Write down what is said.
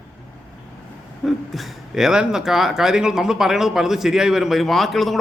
ഏതായാലും കാര്യങ്ങൾ നമ്മൾ പറയണത് പലതും ശരിയായി വരുമ്പോൾ ഇനി ബാക്കിയുള്ളതും കൂടെ.